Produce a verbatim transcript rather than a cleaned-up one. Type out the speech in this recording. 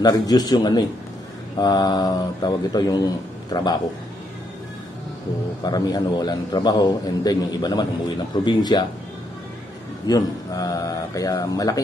Na-reduce yung ano eh, uh, tawag ito yung trabaho. So karamihan wala ng trabaho, and then yung iba naman umuwi ng probinsya. Yun, uh, kaya malaki.